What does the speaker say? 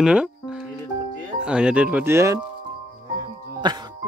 No? 48. 48.